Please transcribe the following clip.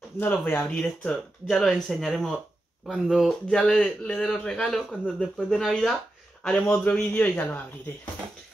No los voy a abrir esto, ya los enseñaremos cuando ya le dé los regalos, cuando después de Navidad haremos otro vídeo y ya los abriré.